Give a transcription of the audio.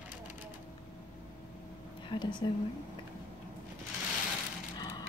How does it work?